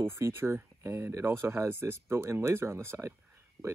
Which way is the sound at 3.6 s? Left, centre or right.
Centre.